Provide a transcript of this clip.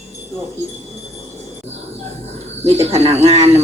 ลวกพริก มีแต่พนักงาน